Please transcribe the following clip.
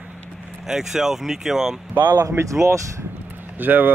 En ikzelf, Niek Kimman. Baan lag een beetje los. Dus hebben we